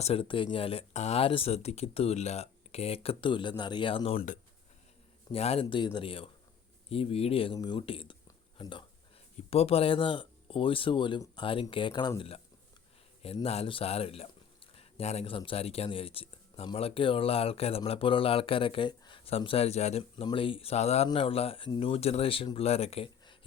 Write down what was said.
എടുത്തു കഴിഞ്ഞാൽ ആരും ശ്രദ്ധിക്കത്തുമില്ല, കേൾക്കത്തുമില്ലെന്നറിയാവുന്നതുകൊണ്ട് ഞാനെന്ത് ചെയ്യുന്നറിയാമോ? ഈ വീഡിയോ അങ്ങ് മ്യൂട്ട് ചെയ്തു. കണ്ടോ, ഇപ്പോൾ പറയുന്ന വോയിസ് പോലും ആരും കേൾക്കണമെന്നില്ല. എന്നാലും സാരമില്ല, ഞാനങ്ങ് സംസാരിക്കാമെന്ന് വിചാരിച്ച്. നമ്മളൊക്കെയുള്ള ആൾക്കാർ, നമ്മളെപ്പോലുള്ള ആൾക്കാരൊക്കെ സംസാരിച്ചാലും നമ്മൾ ഈ സാധാരണയുള്ള ന്യൂ ജനറേഷൻ പിള്ളേരൊക്കെ.